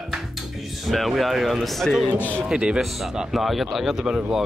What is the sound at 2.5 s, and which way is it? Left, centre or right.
Speech, right.